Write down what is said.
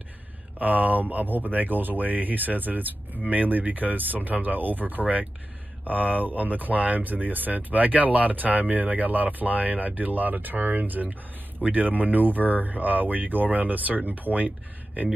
I'm hoping that goes away. He says that it's mainly because sometimes I overcorrect on the climbs and the ascents. But I got a lot of time in. I got a lot of flying. I did a lot of turns, and we did a maneuver where you go around a certain point and